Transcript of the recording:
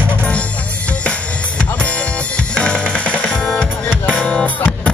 (no speech)